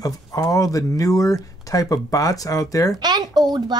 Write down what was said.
Of all the newer type of bots out there. And old bots.